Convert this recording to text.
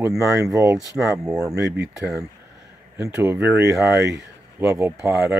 With 9 volts, not more, maybe 10, into a very high level pot.